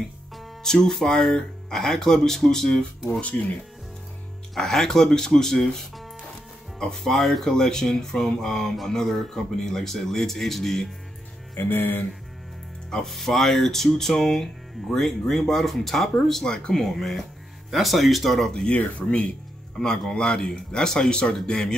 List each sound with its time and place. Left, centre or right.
0.7 s speech: centre
3.1 s speech: left
4.6 s speech: centre
11.5 s speech: left
12.9 s speech: centre
16.7 s speech: centre
18.7 s speech: left
19.0 s speech: left
20.1 s speech: centre